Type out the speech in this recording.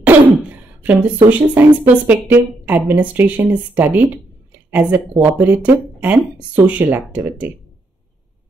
From the social science perspective, administration is studied as a cooperative and social activity.